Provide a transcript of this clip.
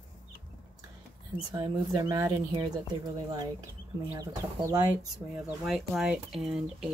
And so I moved their mat in here that they really like. And we have a couple lights. We have a white light and a